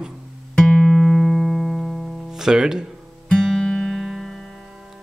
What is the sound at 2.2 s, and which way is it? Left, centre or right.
Speech, centre.